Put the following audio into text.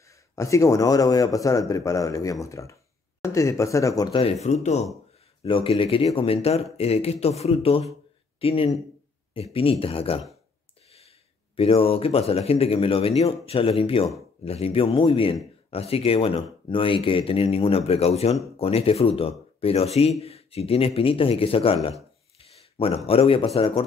Así que bueno, ahora voy a pasar al preparado, les voy a mostrar. Antes de pasar a cortar el fruto, lo que le quería comentar es de que estos frutos tienen espinitas acá. Pero, ¿qué pasa? La gente que me los vendió ya los limpió, las limpió muy bien. Así que bueno, no hay que tener ninguna precaución con este fruto. Pero sí, si tiene espinitas hay que sacarlas. Bueno, ahora voy a pasar a cortar.